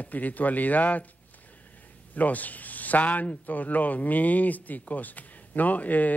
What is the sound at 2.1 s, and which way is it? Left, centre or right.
Speech, left.